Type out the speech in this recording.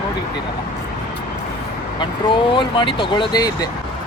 ನೋಡಿರ್ತೀರಲ್ಲ, control ಮಾಡಿ ತಗೊಳ್ಳೋದೇ ಇದ್ದೆ.